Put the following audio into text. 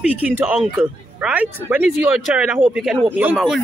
Speaking to Uncle, right? When is your turn? I hope you can open your mouth.